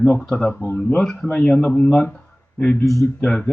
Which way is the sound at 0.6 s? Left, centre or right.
Left.